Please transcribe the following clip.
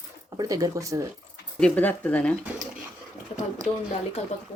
అప్పుడు దగ్గరకు వస్తుంది. దెబ్బ తాకుతుందనా? అట్లా కలుపుతూ ఉండాలి, కలపకపో.